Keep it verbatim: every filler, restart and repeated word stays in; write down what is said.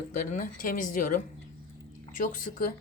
Temizliyorum. Çok sıkı.